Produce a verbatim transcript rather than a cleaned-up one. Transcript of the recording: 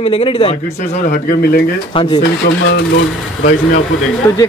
मिलेंगे ना design? Market से सर हटके मिलेंगे, हाँ जी, उससे भी कम लो प्राइस में आपको देंगे। तो ये।